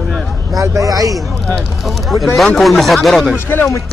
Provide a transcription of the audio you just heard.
مع البياعين. البنك والمخدرات. المشكلة يوم.